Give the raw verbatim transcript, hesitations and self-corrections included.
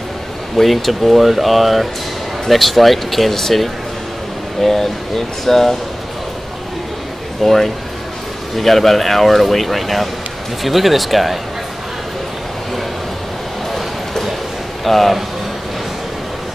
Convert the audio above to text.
Waiting to board our next flight to Kansas City, and it's uh, boring. We got about an hour to wait right now. And if you look at this guy, um,